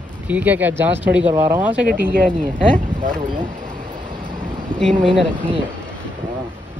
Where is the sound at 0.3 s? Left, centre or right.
Centre.